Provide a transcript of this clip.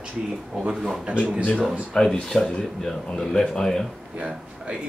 Actually overgrown, touching his nose. Eye discharge, is it? Yeah, on the left eye. Yeah. Yeah.